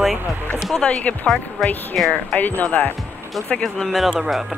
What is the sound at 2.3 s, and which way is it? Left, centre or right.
Speech, left.